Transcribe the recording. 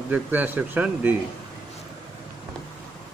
देखते हैं section D.